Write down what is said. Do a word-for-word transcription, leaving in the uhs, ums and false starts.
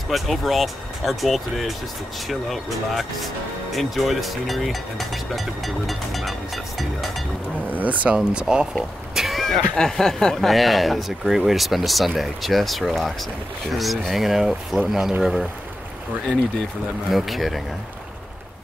But overall, our goal today is just to chill out, relax, enjoy the scenery and the perspective of the river from the mountains. That's the, uh, the overall. Yeah, that sounds awful. Yeah. Man, it's a great way to spend a Sunday, just relaxing, just Sure hanging out, floating down the river. Or any day for that matter. No kidding, eh?